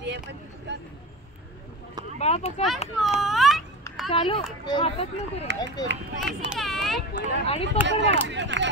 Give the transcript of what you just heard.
बाळा पकड, चालू हातात नको रे. आणि पकड बाळा.